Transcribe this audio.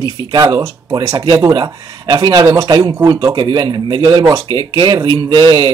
Petrificados por esa criatura. Al final vemos que hay un culto que vive en el medio del bosque que rinde